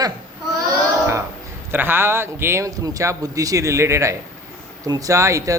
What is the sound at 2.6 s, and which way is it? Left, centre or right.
Speech, right.